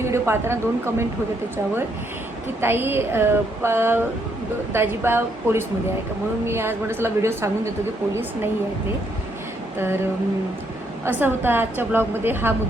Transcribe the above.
Video पाहताना दोन comment होते त्याच्यावर की ताई, दाजीबा पोलीसमध्ये आहे का? म्हणून मी आज म्हटलं चला व्हिडिओ सांगून देतो की पोलीस नाही आहे ते. तर असं होता आजच्या ब्लॉगमध्ये हा मुद्दा.